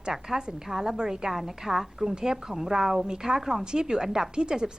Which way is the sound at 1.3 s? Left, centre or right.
Centre.